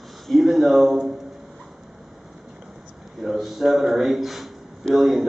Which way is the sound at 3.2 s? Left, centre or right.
Centre.